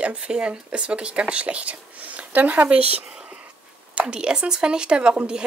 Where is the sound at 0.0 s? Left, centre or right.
Right.